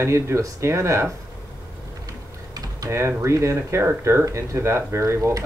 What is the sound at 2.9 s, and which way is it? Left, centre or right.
Speech, right.